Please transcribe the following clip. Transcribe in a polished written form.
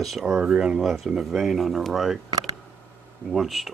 That's the artery on the left and the vein on the right. Once the